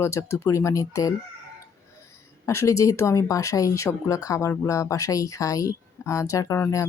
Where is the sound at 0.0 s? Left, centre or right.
Centre.